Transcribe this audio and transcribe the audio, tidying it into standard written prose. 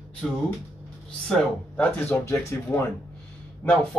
to sell. That is objective one. Now, for